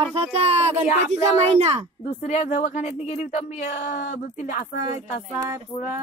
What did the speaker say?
वर्षाचा गणपतीचा महिना. दुसऱ्या दवाखान्यात गेली तर मी बोलतील असं आहे तसं आहे पुढं.